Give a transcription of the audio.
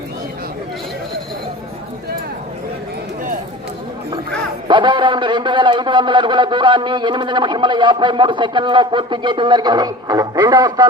10వ రౌండ్ 2500 అడుగుల దూరాన్ని 8 నిమిషముల 53 సెకండ్లలో పూర్తి చేయడం జరిగింది. రెండవ స్థానం.